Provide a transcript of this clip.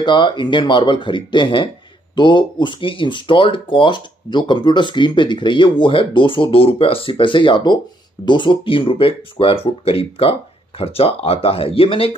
का Indian marble खरीदते हैं तो उसकी इंस्टॉल्ड कॉस्ट जो कंप्यूटर स्क्रीन पे दिख रही है वो है 202 रुपये 80 पैसे या तो 203 रुपये स्क्वायर फुट करीब का खर्चा आता है। ये मैंने एक